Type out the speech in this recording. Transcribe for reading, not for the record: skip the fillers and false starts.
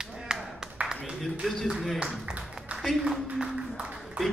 I mean, just his name. Ding!